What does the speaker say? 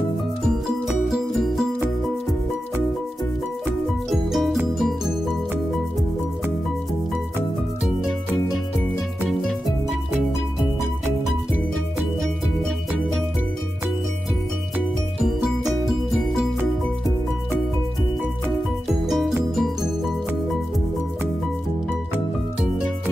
(no speech)